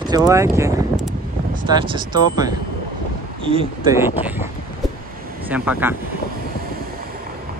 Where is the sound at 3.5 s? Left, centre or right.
Centre.